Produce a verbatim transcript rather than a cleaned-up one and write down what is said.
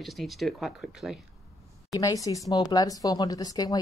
You just need to do it quite quickly. You may see small blebs form under the skin where